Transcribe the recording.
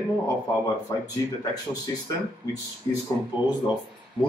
Of our 5G detection system, which is composed of